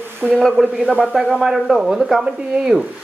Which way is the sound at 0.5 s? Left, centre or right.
Right.